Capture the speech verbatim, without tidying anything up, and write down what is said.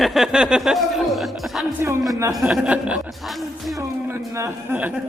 참치 먹는 날. 참치 먹는 날.